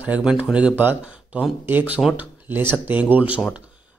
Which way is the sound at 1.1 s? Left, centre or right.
Centre.